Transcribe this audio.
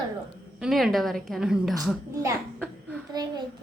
ഇനിയുണ്ടോ വരയ്ക്കാനുണ്ടോ? ഇല്ല, ഇത്രയും.